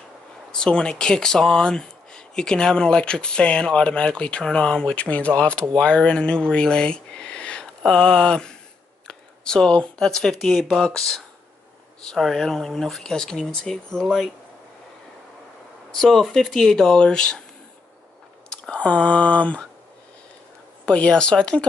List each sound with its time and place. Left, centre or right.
0.5 s speech: centre
15.9 s speech: centre
18.5 s speech: centre
20.8 s speech: centre